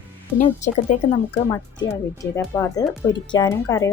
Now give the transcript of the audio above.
പിന്നെ ഉച്ചക്കത്തേക്ക് നമുക്ക് മത്തിയാണ് കിട്ടിയത്. അപ്പോൾ അത് പൊരിക്കാനും കറി.